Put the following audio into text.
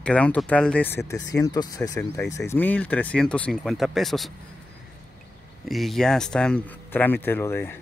Que da un total de 766,350 pesos. Y ya está en trámite lo de